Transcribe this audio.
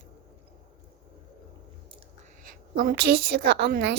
멈출 수가 없는.